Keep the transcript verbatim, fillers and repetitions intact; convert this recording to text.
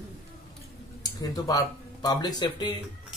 কিন্তু public safety.